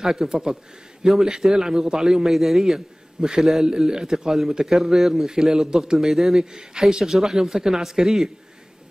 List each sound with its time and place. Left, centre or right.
0.0 s a man's voice: centre
6.5 s a man's voice: centre